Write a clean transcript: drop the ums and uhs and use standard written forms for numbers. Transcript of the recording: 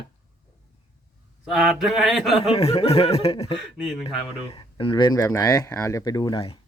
สะอาดยังไงเรา นี่ลุงชายมาดู มันเป็นแบบไหนเอาเดี๋ยวไปดูหน่อย